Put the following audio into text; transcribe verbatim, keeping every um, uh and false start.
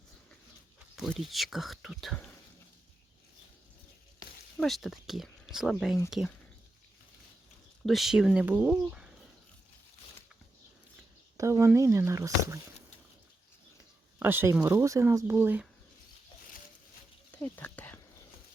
В порічках тут. Бачите, такі слабенькі. Дощів не було, та вони не наросли. А ще й морози у нас були. Та й таке.